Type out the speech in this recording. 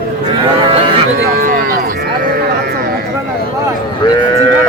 আরে বাচ্চা বুঝবে না।